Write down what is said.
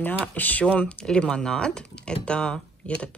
У меня еще лимонад. Это, я так